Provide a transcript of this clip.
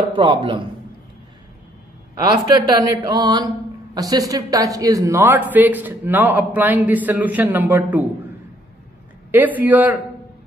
Problem. After turn it on, AssistiveTouch is not fixed. Now applying the solution number 2. If your